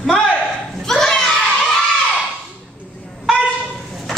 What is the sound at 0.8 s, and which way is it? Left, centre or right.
Children playing, centre.